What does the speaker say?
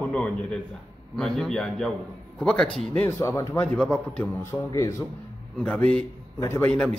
Kunoonyereza manyi byanjawulo. Kuba kati nenso abantu bangi babakutte mu nsonga ezo nga tebalina.